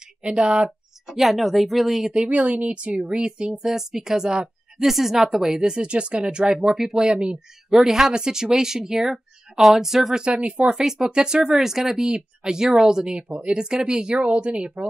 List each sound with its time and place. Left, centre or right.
0.2 s speech: centre
0.7 s speech: centre
2.2 s speech: right; by 10.2 s centre
10.2 s speech: right
10.7 s speech: centre
13.3 s speech: right
13.6 s speech: centre